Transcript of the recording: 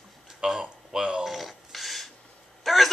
Oh, well. There is